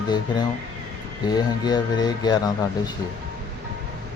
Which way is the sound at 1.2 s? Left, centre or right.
Centre.